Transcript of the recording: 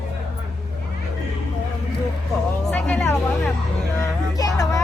ใส่แค่แล้วเหรอแบบเก่งแต่ว่า